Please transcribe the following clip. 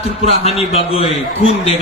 Tripura hani bagwi khun dega.